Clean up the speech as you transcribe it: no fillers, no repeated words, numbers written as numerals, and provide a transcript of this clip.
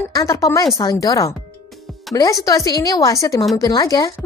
Antar pemain saling dorong. Melihat situasi ini, wasit yang memimpin laga,